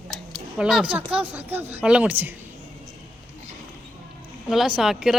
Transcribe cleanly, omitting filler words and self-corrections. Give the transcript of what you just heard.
വെള്ളം കുടിച്ചു, വെള്ളം കുടിച്ച്. നിങ്ങളാ സാക്കിറ.